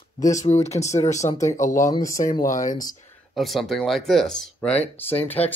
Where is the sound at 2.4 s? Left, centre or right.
Left.